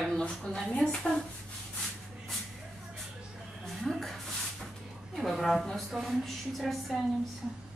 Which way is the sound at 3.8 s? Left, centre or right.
Centre.